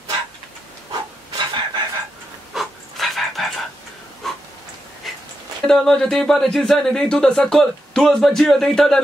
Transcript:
Da loja tem várias designer dentro da sacola, duas vadias deitadas.